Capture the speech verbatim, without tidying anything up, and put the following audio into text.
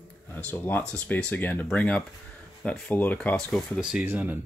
Uh, so lots of space again to bring up that full load of Costco for the season and